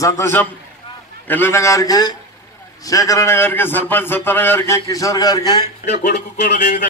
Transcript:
సంతోషం. ఎల్లన్న గారికి, శేఖరన్న గారికి, సర్పంచ్ సత్తన్న గారికి, కిషోర్ గారికి, కొడుకు కూడా.